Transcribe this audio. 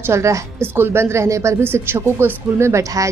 चल रहा है। स्कूल बंद रहने पर भी शिक्षकों को स्कूल में बैठाया।